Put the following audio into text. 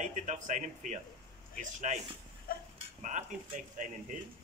Reitet auf seinem Pferd. Es schneit. Martin trägt einen Helm.